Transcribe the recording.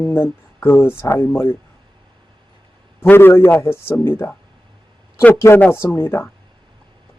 있는 그 삶을 버려야 했습니다. 쫓겨났습니다.